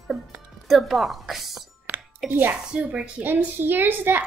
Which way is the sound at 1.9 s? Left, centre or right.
Right.